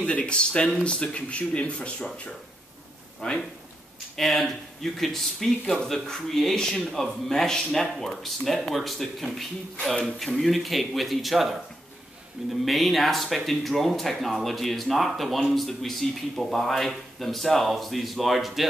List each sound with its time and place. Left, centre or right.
0.0 s speech: centre
3.2 s speech: centre
4.2 s speech: centre
12.6 s speech: centre